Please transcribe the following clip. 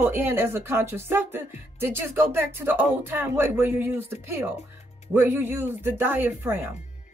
In as a contraceptive, to just go back to the old time way where you use the pill, where you use the diaphragm.